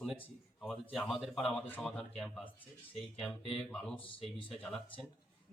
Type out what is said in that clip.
শুনেছি আমাদের যে আমাদের পাড়া আমাদের সমাধান ক্যাম্প আসছে, সেই ক্যাম্পে মানুষ সেই বিষয়ে জানাচ্ছেন।